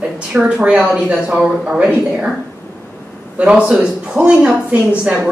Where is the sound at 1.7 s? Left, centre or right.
Centre.